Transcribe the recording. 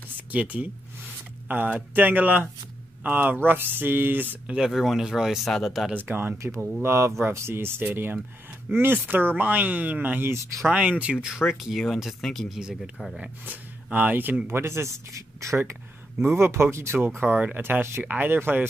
Skitty. Tangela. Rough Seas. Everyone is really sad that that is gone. People love Rough Seas Stadium. Mr. Mime! He's trying to trick you into thinking he's a good card, right? You can... What is this trick? Move a Poketool card attached to either player's